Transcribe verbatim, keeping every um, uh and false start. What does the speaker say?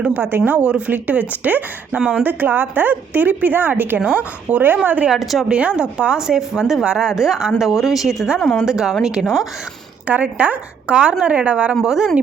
பார்த்திங்கன்னா ஒரு ஃப்ளிட்டு வச்சுட்டு நம்ம வந்து கிளாத்தை திருப்பி தான் அடிக்கணும். ஒரே மாதிரி அடித்தோம் அப்படின்னா அந்த பா சேஃப் வந்து வராது. அந்த ஒரு விஷயத்தை தான் நம்ம வந்து கவனிக்கணும். கரெக்டாக கார்னர் இடம் வரும்போது.